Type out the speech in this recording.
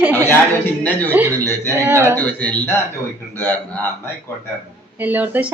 അപ്പൊ ഞാൻ ചോദിച്ചു, ഇന്നെ ചോദിക്കണില്ലേ ചോദിച്ചാ നിങ്ങളെ ചോദിച്ചു, എല്ലാം ചോദിക്കുന്നുണ്ട് കാരണം. ആ, എന്നാ ആയിക്കോട്ടെ പറഞ്ഞു. എല്ലായിടത്തും.